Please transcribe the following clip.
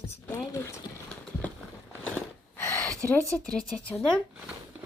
39, 30, 31.